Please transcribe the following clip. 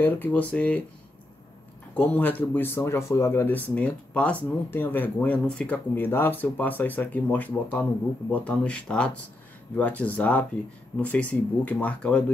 Quero que você, como retribuição, já foi o agradecimento, passe, não tenha vergonha, não fica com medo. Ah, se eu passar isso aqui, mostro, botar no grupo, botar no status de WhatsApp, no Facebook, marcar o Edu.